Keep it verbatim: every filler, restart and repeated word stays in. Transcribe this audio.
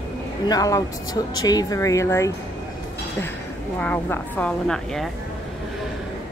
You're not allowed to touch either, really. Wow, that's fallen at you.